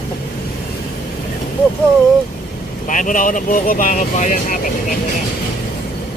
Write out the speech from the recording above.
Buko! Kumain muna ako ng buko, mga kabayan, ha. Pasensya muna.